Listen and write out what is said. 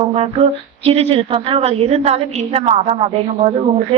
உங்களுக்கு சிறு சிறு தொந்தரவுகள் இருந்தாலும் இந்த மாதம் அப்படிங்கும்போது உங்களுக்கு.